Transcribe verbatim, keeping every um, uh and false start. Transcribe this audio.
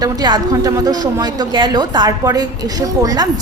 মোটামুটি আধ ঘন্টা মতো সময় তো গেল, তারপরে এসে পড়লাম।